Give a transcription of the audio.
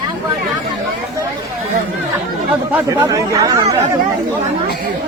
பாத்து பாத்து.